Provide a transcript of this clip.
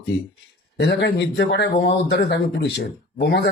এলাকায় মিদ্যেপাড়ায় বোমা উদ্ধারের দাবি পুলিশের। বোমা।